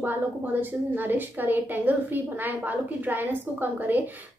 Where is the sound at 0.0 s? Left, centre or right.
Right.